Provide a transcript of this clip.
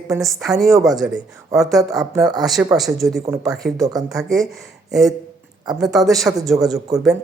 মানে স্থানীয় বাজারে, অর্থাৎ আপনার আশেপাশে যদি কোনো পাখির দোকান থাকে, আপনি তাদের সাথে যোগাযোগ করবেন।